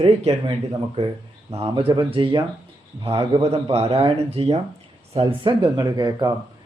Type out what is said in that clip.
ആശ്രയിക്കാൻ വേണ്ടി നമുക്ക് നാമജപം ചെയ്യാം, ഭാഗവതം പാരായണം ചെയ്യാം, സത്സംഗങ്ങൾ കേൾക്കാം.